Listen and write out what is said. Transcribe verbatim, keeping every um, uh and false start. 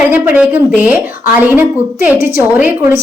കഴിഞ്ഞപ്പോഴേക്കും ദേ അലീന കുത്തേറ്റ് ചോരയെ കുളിച്ച്.